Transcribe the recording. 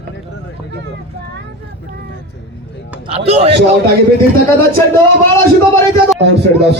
Short ಆಗಿ ಬಿದ್ದಿರ್ತಕ್ಕಂಥ ಚೆಂಡು ಬಹಳ ಶುಭ ರೀತಿಯ. Outside the.